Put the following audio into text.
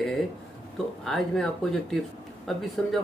है। तो आज मैं आपको जो टिप्स, अभी समझो।